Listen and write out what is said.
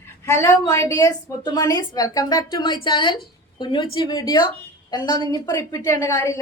Hello my dears മുത്തുമണീസ്, welcome back to my channel Kunjuchi video. എന്താ നിങ്ങിപ്പോൾ repeat ചെയ്യേണ്ട കാര്യമില്ല.